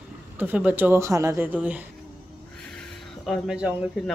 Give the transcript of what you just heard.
तो फिर बच्चों को खाना दे दूँगी और मैं जाऊँगी फिर।